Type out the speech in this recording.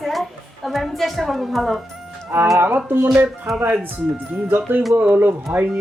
তবে আমি চেষ্টা করবো ভালো। আর আমার তো মনে ফাটায় দিচ্ছ তুমি যতই বলো ভয়।